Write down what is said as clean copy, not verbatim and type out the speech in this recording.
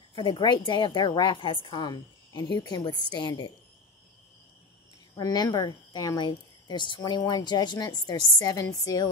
For the great day of their wrath has come, and who can withstand it? Remember, family, there's 21 judgments, there's 7 seals.